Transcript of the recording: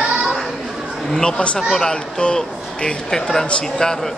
No pasa por alto este transitar.